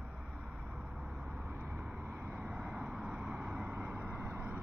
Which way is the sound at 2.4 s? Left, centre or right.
Centre.